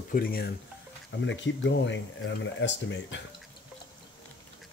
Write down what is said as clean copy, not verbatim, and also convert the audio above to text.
Putting in. I'm going to keep going and I'm going to estimate.